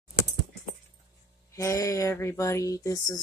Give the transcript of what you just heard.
Hey everybody, this is